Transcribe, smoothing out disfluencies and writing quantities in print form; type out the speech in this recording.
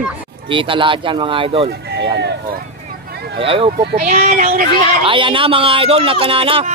Kita lahat yan mga idol. Ayan, oh. Ay, oh, po. Ayan, nauna si Ayan na mga idol, nakanana.